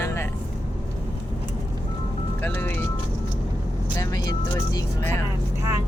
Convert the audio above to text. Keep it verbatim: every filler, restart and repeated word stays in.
นั่นแหละ ก็เลย ได้มาเห็นตัวจริงแล้ว ขนาดทาง